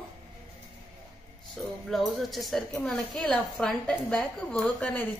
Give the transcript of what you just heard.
So blouse వచ్చేసరికి మనకి ఇలా front and back work అనేది.